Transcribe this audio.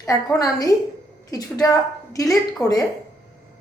এখন আমি কিছুটা ডিলিট করে।